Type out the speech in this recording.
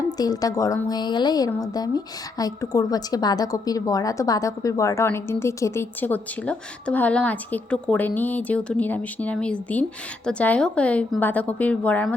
তেলটা গরম হয়ে গেলে এর মধ্যে আমি একটু করবো আজকে বাঁধাকপির বড়া। তো বাঁধাকপির বড়াটা অনেক দিন থেকে খেতে ইচ্ছে করছিলো, তো ভাবলাম আজকে একটু করে নিই, যেহেতু নিরামিষ নিরামিষ দিন। তো যাই হোক, এই বাঁধাকপির বড়ার মধ্যে।